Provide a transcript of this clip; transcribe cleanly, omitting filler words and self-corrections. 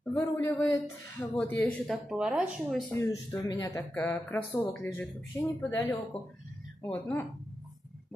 Выруливает. Вот, я еще так поворачиваюсь, вижу, что у меня так кроссовок лежит вообще неподалеку. Вот, ну,